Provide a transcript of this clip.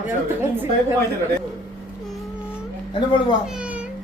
എന്നെ മോള് വാ.